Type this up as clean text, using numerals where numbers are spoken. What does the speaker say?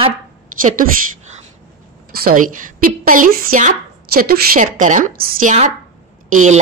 పిప్పలి స్యాత్ చతుశ్శర్కరం స్యాత్.